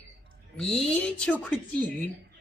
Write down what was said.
你就块鲫鱼。